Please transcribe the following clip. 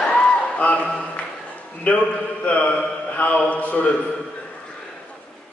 Note how sort of